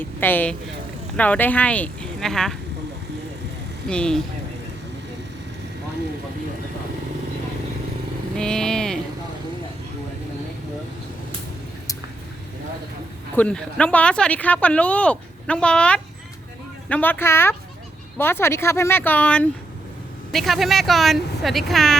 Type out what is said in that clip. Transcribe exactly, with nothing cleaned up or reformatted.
แต่ เราได้ให้นะคะ นี่ นี่ คุณน้องบอสสวัสดีครับก่อนลูก น้องบอส น้องบอสครับ บอสสวัสดีครับให้แม่ก่อน สวัสดีครับให้แม่ก่อน สวัสดีค่ะ